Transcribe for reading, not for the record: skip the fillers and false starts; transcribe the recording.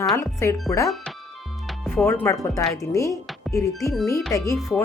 ನಾಲ್ಕು ಸೈಡ್ ಕೂಡ ಫೋಲ್ಡ್ ಮಾಡ್ಕೊತಾ ಇದ್ದೀನಿ. ಈ ರೀತಿ ನೀಟಾಗಿ ಫೋಲ್ಡ್.